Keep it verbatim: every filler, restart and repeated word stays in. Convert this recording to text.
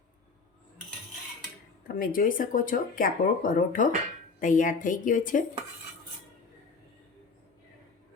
તમે જોઈ શકો છો કે આપણો પરોઠો તૈયાર થઈ ગયો છે.